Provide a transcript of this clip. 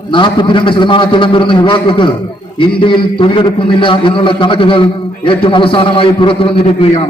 42% വരുന്ന യുവാക്കൾക്ക് ഇന്ത്യയിൽ തൊഴിലെടുക്കുന്നില്ല എന്നുള്ള കണക്കുകൾ ഏറ്റവും അവസാനമായി പുറത്തു വന്നിരിക്കുകയാണ്.